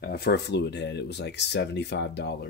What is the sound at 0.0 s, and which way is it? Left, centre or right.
Speech, left.